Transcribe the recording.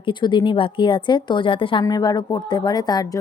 কিছুদিনই বাকি আছে, তো যাতে সামনের বারও পড়তে পারে তার জন্য।